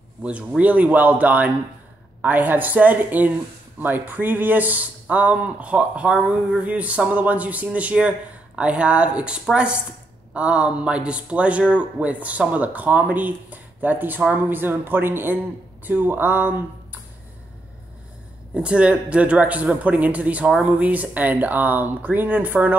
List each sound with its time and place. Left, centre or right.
0.2 s a man's voice: centre
18.5 s a man's voice: centre